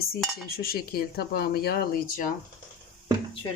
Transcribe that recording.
İçin şu şekil tabağımı yağlayacağım.